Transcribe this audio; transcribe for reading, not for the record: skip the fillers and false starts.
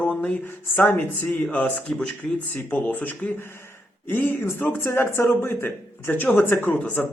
Самі ці скібочки, ці полосочки. І інструкція, як це робити. Для чого це круто? За